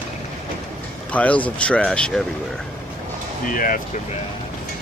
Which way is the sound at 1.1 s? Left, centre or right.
Centre.